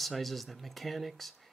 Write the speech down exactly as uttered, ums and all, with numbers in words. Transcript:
Emphasizes that mechanics.